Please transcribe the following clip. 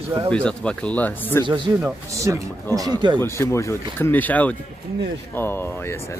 خبيزه تبارك الله، السلك. خبيزه زينة، السلك، كلشي كاين. كلشي موجود. القنيش عاود. القنيش. اوه يا سلام.